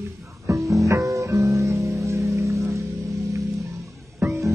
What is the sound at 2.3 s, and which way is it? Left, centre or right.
Music, right.